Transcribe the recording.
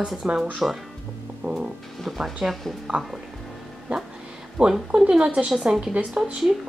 Scoateți mai ușor după aceea cu acul. Da? Bun, continuați așa să închideți tot și